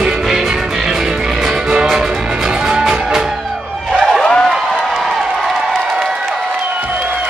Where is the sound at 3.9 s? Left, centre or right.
Centre.